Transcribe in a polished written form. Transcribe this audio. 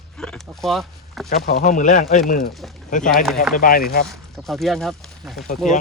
ปลาคอ ครับเขาเข้ามือแรงเอ้ยมือซ้ายๆนี่ครับบ๊ายบายนี่ครับ กับข้าวเที่ยงครับ ข้าวเที่ยง